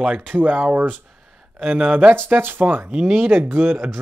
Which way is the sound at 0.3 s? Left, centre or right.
Right.